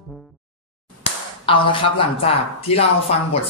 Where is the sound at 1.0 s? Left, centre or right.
Centre.